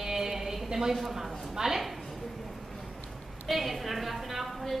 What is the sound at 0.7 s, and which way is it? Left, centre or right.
A woman's voice, centre.